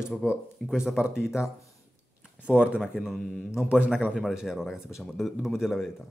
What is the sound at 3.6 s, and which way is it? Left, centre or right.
Speech, right.